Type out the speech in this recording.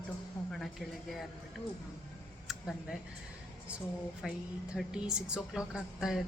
ಹೋಗೋಣ ಕೆಳಗೆ ಅಂದ್ಬಿಟ್ಟು ಬಂದೆ. So 5:30, 6 o'clock ಆಗ್ತಾ ಇದೆ.